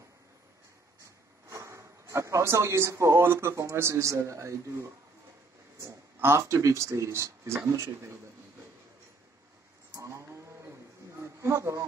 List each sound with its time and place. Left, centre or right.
1.5 s speech: right
6.1 s speech: right
9.9 s a sound: right